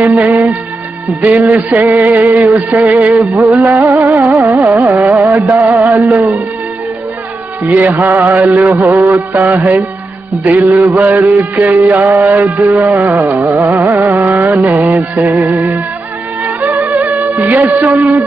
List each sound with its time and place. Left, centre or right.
0.0 s speech: right
1.2 s music: right
7.6 s music: right
16.8 s music: right